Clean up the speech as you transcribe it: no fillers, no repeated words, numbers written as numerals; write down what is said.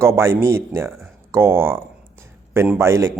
ก็ใบมีดเนี่ยก็ เป็นใบเหล็ก